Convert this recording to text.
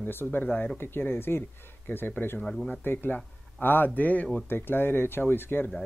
Esto es verdadero, ¿qué quiere decir? Que se presionó alguna tecla A, D o tecla derecha o izquierda.